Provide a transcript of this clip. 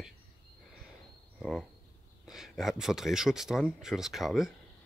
Ja. Er hat einen Verdrehschutz dran für das Kabel.